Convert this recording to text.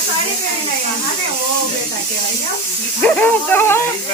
સાડી પહેરીને આવ્યા. આને વહુ બેટા કહેવાય.